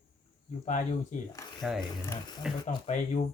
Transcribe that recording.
อยู่ป่าอยู่จั่งซี้ล่ะ ใช่ มันบ่ต้องไปอยู่